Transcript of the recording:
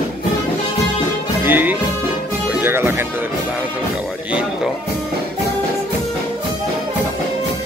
Y pues llega la gente de la danza, el caballito.